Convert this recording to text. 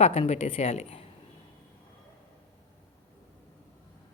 పక్కన పెట్టేసేయాలి.